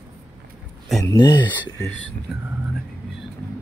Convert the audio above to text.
And this is nice.